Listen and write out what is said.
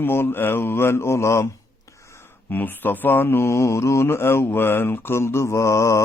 Ol evvel olam. Mustafa nurunu evvel kıldı.